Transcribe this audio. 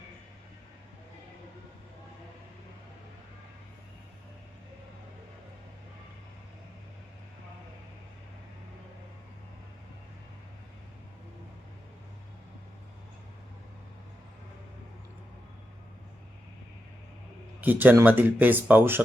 किचनमधील पेस पाहू शकता.